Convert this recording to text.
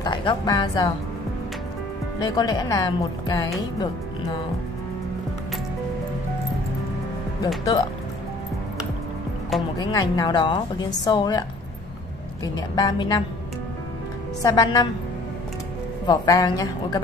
Tại góc 3 giờ. Đây có lẽ là một cái biểu tượng của một cái ngành nào đó của Liên Xô đấy ạ. Kỷ niệm 30 năm. Size 35, vỏ vàng nha. Ôi các